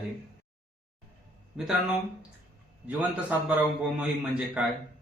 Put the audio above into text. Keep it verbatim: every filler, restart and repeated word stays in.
आहे. मित्रांनो, जिवंत सातबारा मोहीम म्हणजे काय?